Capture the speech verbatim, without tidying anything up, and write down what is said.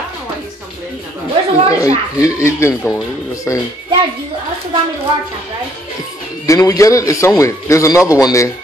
I don't know what he's complaining about. Where's the water trap? He, he didn't come. He was just saying. Dad, you also got me the water trap, right? Didn't we get it? It's somewhere. There's another one there.